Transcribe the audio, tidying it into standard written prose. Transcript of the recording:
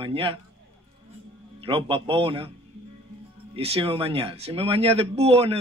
Magnà, roba buona, e siamo magnati buoni.